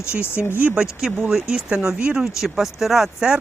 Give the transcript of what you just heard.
Сім'ї, батьки були істинно віруючі, пастира церкви.